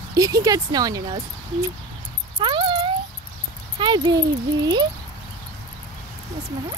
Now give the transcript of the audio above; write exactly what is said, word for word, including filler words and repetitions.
You got snow on your nose. Hi. Hi, baby. That's my hat.